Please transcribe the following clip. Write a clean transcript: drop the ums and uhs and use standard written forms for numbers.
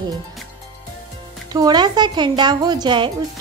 थोड़ा सा ठंडा हो जाए उसके।